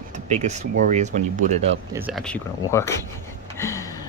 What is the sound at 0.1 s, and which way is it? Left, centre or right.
Speech, right.